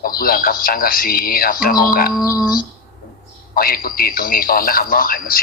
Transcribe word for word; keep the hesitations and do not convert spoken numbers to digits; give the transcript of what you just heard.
กระเบื้องกับสังกะสีครับแต่ผมก็ ขอเฮ็ดกุฏิตรงนี้ก่อนนะครับเนาะให้มัน